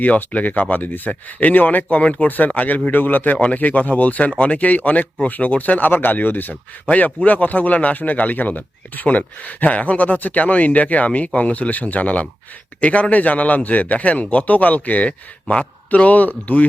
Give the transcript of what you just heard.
গিয়ে অস্ট্রেলিয়াকে কাঁপাতে দিছে। এই নিয়ে অনেক কমেন্ট করছেন, আগের ভিডিওগুলোতে অনেকেই কথা বলছেন, অনেকেই অনেক প্রশ্ন করছেন, আবার গালিও দিছেন। ভাইয়া পুরো কথাগুলো না শুনে গালি কেন দেন, একটু শোনেন। হ্যাঁ, এখন কথা হচ্ছে কেন ইন্ডিয়াকে আমি কংগ্রেচুলেশন জানালাম। এ কারণেই জানালাম যে দেখেন, গতকালকে মাত্র 2